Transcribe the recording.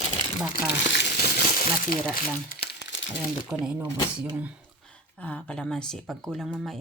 Baka matira lang. Kaya hindi ko na inubos yung kalamansi. Pag kulang mamaya.